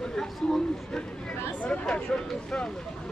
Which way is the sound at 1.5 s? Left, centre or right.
Left.